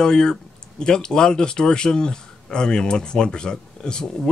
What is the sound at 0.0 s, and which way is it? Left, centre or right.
Speech, centre.